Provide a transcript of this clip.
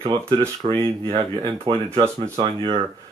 Come up to the screen, you have your endpoint adjustments on your